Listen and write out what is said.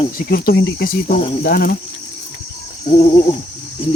Secure to, hindi kasi ito daan ano? Oo.